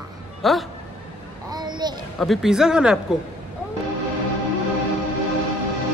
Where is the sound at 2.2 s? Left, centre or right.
Centre.